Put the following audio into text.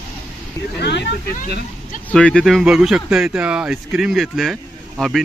सो इथे तुम्ही बघू शकता, इथे आईस्क्रीम घेतले अभि.